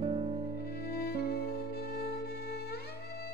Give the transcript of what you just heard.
(no speech)